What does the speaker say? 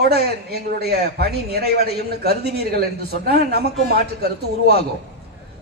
எங்களுடைய பணி நிறைவடையும்னு கருதுவீர்கள் என்று சொன்னால் நமக்கும் மாற்று கருத்து உருவாகும்.